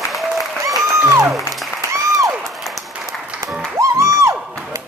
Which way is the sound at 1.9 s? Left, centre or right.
Right.